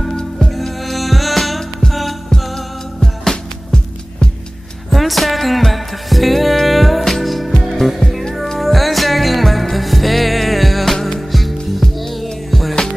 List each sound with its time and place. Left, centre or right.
0.1 s music: left
0.6 s music: centre
3.0 s music: centre
4.9 s music: centre
8.5 s music: centre